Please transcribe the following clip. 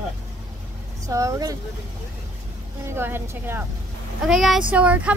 So we're gonna go ahead and check it out. Okay guys, so we're coming.